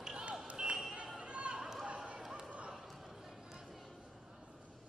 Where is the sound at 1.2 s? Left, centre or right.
Right.